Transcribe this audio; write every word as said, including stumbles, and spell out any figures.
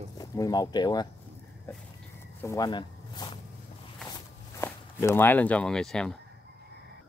mười một triệu ha. Xung quanh này. Đưa máy lên cho mọi người xem.